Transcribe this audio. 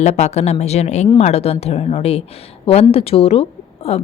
ಪಾಕನ measure ಹೆಂಗೆ ಮಾಡೋದು ಅಂತ ಹೇಳಿ ನೋಡಿ. ಒಂದು ಚೂರು.